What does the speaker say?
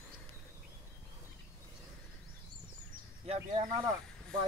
या बियाणाला.